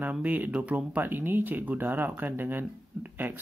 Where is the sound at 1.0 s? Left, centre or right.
Right.